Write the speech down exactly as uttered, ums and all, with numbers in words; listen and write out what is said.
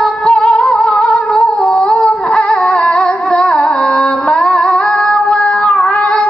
قالوا هذا ما وعدنا.